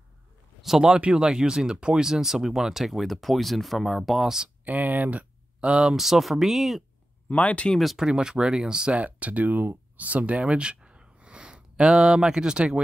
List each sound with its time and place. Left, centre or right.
0.6 s speech: centre
4.6 s speech: right; by 5.9 s centre
5.9 s speech: centre
7.2 s speech: left
7.8 s speech: centre
8.1 s speech: centre
9.0 s speech: right